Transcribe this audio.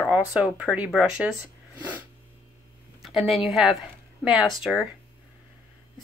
Also pretty brushes. And then you have Master.